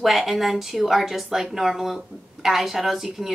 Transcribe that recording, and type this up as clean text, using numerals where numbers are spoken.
Wet, and then two are just like normal eyeshadows you can